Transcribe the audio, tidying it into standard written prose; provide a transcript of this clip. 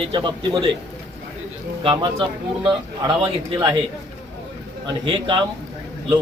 याच्या बाबतीमध्ये कामाचा पूर्ण आढावा घेतलेला आहे आणि हे काम.